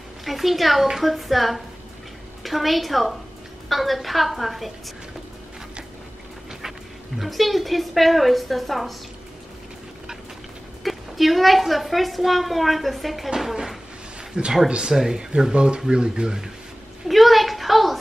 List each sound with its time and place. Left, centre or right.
0.2 s a woman's voice: centre
7.2 s a woman's voice: centre
10.8 s a woman's voice: centre
14.3 s speech: right
17.1 s a woman's voice: centre